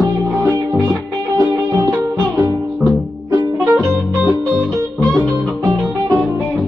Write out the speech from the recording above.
(no speech)